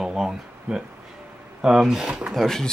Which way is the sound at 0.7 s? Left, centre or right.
Centre.